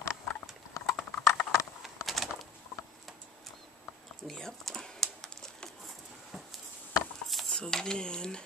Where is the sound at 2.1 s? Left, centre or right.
Centre.